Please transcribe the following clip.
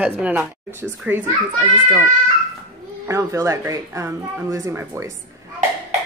Husband and I, which is crazy because I don't feel that great. I'm losing my voice.